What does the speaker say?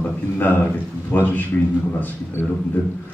빛나게끔 도와주시고 있는 것 같습니다. 여러분들.